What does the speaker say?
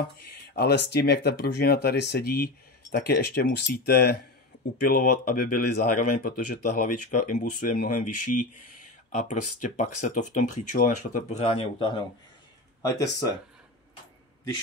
Ale s tím, jak ta pružina tady sedí, tak je ještě musíte upilovat, aby byly zároveň, protože ta hlavička imbusu je mnohem vyšší a prostě pak se to v tom příčilo, nešlo to pořádně utáhnout. Hajte se. Když